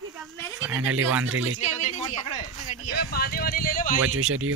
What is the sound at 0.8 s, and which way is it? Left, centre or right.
Speech, right.